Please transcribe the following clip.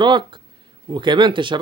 وكمان تشرف.